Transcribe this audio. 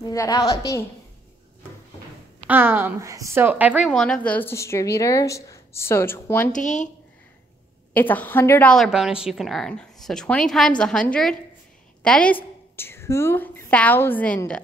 Leave that outlet be. So every one of those distributors, so 20, it's a $100 bonus you can earn. So 20 times 100, that is 2,000.